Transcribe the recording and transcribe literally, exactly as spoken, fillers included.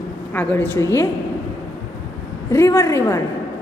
આગળ જોઈએ. River, river.